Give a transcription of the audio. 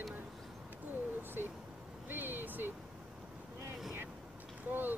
6, 5, 4, 3.